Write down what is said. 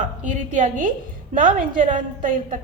ಈ ರೀತಿಯಾಗಿ ನಾ ವ್ಯಂಜನ ಅಂತ.